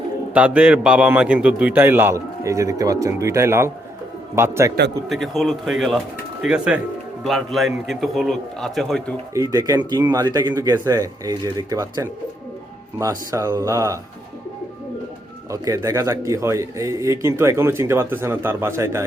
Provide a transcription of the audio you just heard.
তাদের বাবা মা কিন্তু দুইটাই লাল, এই যে দেখতে পাচ্ছেন দুইটাই লাল। বাচ্চা একটা থেকে হলুদ হয়ে গেল, ঠিক আছে, ব্লাড লাইন কিন্তু হলুদ আছে হয়তো। এই দেখেন কিং মাদিটা কিন্তু গেছে, এই যে দেখতে পাচ্ছেন, মাশাআল্লাহ। ওকে, দেখা যাক কি হয়। এই কিন্তু এখনো চিনতে পারতেছে না তার বাসাটা।